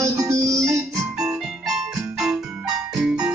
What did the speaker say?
To do it.